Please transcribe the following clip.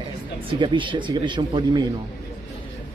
Si capisce un po' di meno.